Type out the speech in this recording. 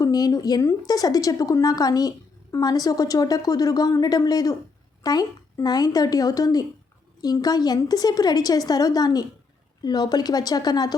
నేను ఎంత సర్ది చెప్పుకున్నా కానీ మనసు ఒక చోట కుదురుగా ఉండటం లేదు. టైం 9:30 అవుతుంది. ఇంకా ఎంతసేపు రెడీ చేస్తారో దాన్ని. లోపలికి వచ్చాక నాతో.